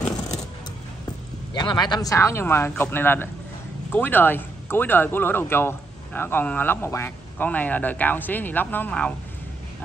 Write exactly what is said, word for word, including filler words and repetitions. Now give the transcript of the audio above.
Vẫn là máy tám sáu nhưng mà cục này là cuối đời, cuối đời của lửa đầu chùa. Đó, còn lốc màu bạc. Con này là đời cao một xíu thì lốc nó màu.